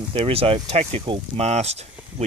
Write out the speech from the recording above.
There is a tactical mast.